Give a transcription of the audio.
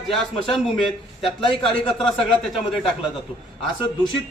ज्या स्मशानभूमी आहेत त्यातलाही काळी कचरा सगळा त्याच्यामध्ये टाकला जातो. असं दूषित.